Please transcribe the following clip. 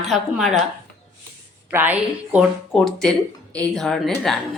ঠাকুমারা প্রায়ই করতেন এই ধরনের রান্না।